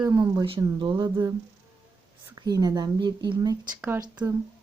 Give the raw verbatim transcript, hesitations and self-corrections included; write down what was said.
Tığımın başını doladım. Sık iğneden bir ilmek çıkarttım.